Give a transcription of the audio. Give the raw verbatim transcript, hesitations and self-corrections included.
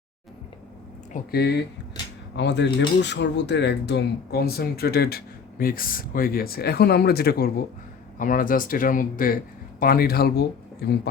ওকে, আমাদের লেবুর শরবতের একদম কনসেন্ট্রেটেড মিক্স হয়ে গিয়েছে। এখন আমরা যেটা করব, আমরা জাস্ট এটার মধ্যে পানি ঢালবো এবং।